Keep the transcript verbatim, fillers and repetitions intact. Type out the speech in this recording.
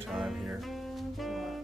Time here.